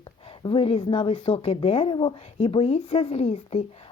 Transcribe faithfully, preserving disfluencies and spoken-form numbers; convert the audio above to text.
Виліз на високе дерево і боїться злізти.